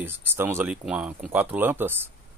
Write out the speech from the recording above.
Estamos ali com quatro lâmpadas.